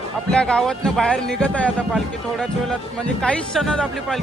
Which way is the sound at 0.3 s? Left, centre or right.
Centre.